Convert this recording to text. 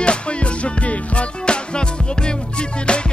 Mir ja schon gehen. Kann das als Problem auf die Seite legen.